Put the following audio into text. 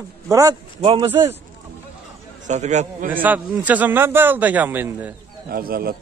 Brat, bormisiz? Sotib yotibmiz. Necha so'mdan berildi ekan bu endi? Arzonlatib.